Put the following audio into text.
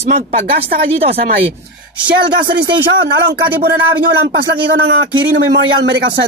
Magpagasta kayo dito sa may Shell Gasoline Station along Katipunan Avenue, lampas lang ito ng Quirino Memorial Medical Center.